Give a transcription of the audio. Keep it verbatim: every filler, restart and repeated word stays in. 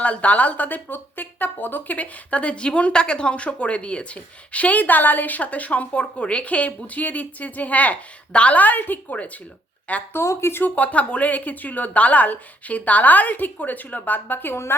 দালাল তাদের প্রত্যেকটা পদক্ষেপে তাদের জীবনটাকে ধ্বংস করে দিয়েছে। সেই দালালের সাথে সম্পর্ক রেখে বুঝিয়ে দিচ্ছে যে হ্যাঁ, দালাল ঠিক করেছিল, এত কিছু কথা বলে রেখেছিল দালাল, সেই দালাল ঠিক করেছিল, বাদবাকি অন্যান্য।